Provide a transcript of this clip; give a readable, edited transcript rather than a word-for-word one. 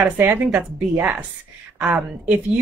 Gotta say, I think that's BS. If you